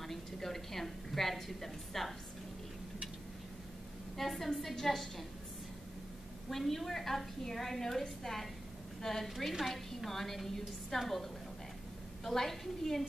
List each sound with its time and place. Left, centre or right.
0.0 s a woman's voice: centre
4.2 s a woman's voice: centre
6.5 s a woman's voice: centre
12.3 s a woman's voice: centre